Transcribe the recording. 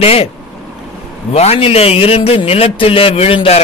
வானிலே இருந்து நிலத்திலே விழுந்தார்.